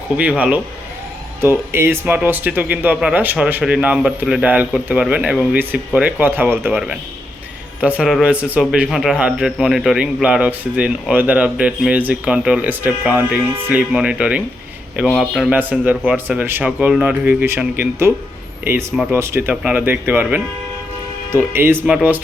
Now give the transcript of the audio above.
খুবই ভালো। তো এই স্মার্ট ওয়াচটিতেও কিন্তু আপনারা সরাসরি নাম্বার তুলে ডায়াল করতে পারবেন এবং রিসিভ করে কথা বলতে পারবেন। তাছাড়া রয়েছে 24 ঘন্টার heart rate monitoring, blood oxygen, weather update, music control, step counting, sleep monitoring এবং আপনার মেসেঞ্জার, হোয়াটসঅ্যাপের সকল নোটিফিকেশন কিন্তু এই স্মার্ট ওয়াচটিতে আপনারা দেখতে পারবেন। তো এই স্মার্ট ওয়াচটি।